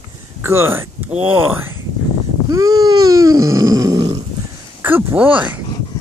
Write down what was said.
Good boy. Good boy.